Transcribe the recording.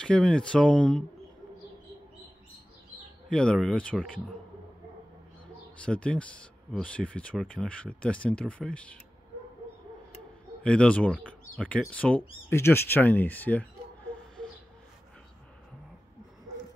Having its own, yeah, there we go, it's working. Settings, we'll see if it's working actually. Test interface. It does work. Okay, so it's just Chinese, yeah.